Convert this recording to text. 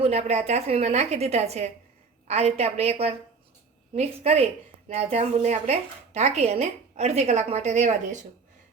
આપણે આ ચાસણીમાં નાખી દીધા છે. આ રીતે આપણે એકવાર મિક્સ કરી અને આ જાંબુને આપણે ઢાંકી અને અડધી કલાક માટે રહેવા દઈશું.